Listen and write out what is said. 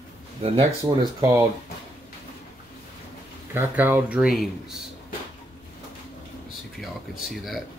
The next one is called Cacao Dreams. Let's see if y'all can see that.